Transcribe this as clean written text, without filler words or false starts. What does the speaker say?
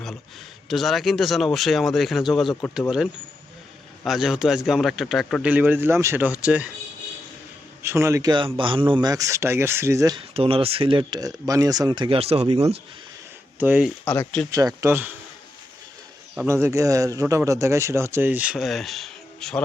ভালো। তো যারা কিনতে চান অবশ্যই আমাদের এখানে যোগাযোগ করতে পারেন। আর যেহেতু আজকে আমরা একটা ট্র্যাক্টর ডেলিভারি দিলাম, সেটা হচ্ছে সোনালিকা 52 ম্যাক্স টাইগার সিরিজের। তো ওনারা সিলেট বানিয়াচং থেকে আসছে, হবিগঞ্জ। তো এই আরেকটি ট্র্যাক্টর আপনাদেরকে রোটাভেটার দেখাই, সেটা হচ্ছে এই।